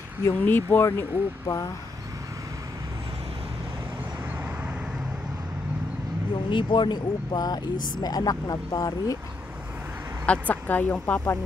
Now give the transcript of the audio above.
Yung neighbor ni Upa. Yung neighbor ni Upa is may anak na pari. At saka yung papa ni